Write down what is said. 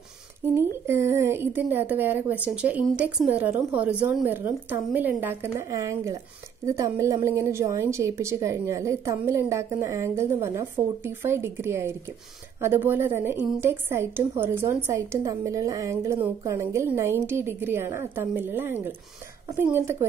ഇനി ഇതിന്റെ അകത്ത് വേറെ ക്വസ്റ്റ്യൻ വെച്ചാൽ ഇൻഡെക്സ് മിററും ഹൊറിസോൺ മിററും തമ്മിലുണ്ടാക്കുന്ന ആംഗിൾ, ഇത് തമ്മിൽ നമ്മളിങ്ങനെ ജോയിൻ ചെയ്യിപ്പിച്ച് കഴിഞ്ഞാൽ തമ്മിലുണ്ടാക്കുന്ന ആംഗിൾ എന്ന് പറഞ്ഞാൽ 45 ഡിഗ്രി ആയിരിക്കും. അതുപോലെ തന്നെ ഇൻഡെക്സ് സൈറ്റും ഹൊറിസോൺ സൈറ്റും തമ്മിലുള്ള ആംഗിൾ നോക്കുകയാണെങ്കിൽ 90 ഡിഗ്രിയാണ് ആ തമ്മിലുള്ള ആംഗിൾ. അപ്പോൾ ഇങ്ങനത്തെ